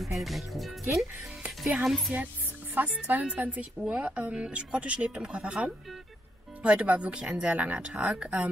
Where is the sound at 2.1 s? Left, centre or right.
Right.